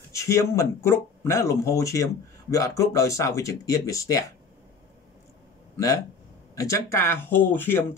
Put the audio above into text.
ឈាមមិនគ្រប់ណា លំហូរឈាមវាអត់គ្រប់ដោយសារវាចង្អៀត វាស្ទះណា។ អញ្ចឹងការហូរឈាម។